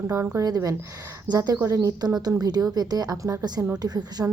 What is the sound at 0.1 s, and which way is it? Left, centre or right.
Speech, right.